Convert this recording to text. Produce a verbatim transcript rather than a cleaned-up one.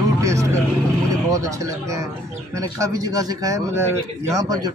Test करूँ, मुझे बहुत अच्छे लगते हैं। मैंने काफ़ी जगह से खाया, मगर यहाँ पर जो।